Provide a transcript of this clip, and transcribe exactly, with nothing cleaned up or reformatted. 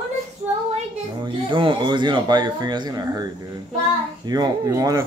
Throw away this. No, you don't. Oh, it's gonna bite your finger. That's gonna hurt, dude. Bye. You don't. You wanna.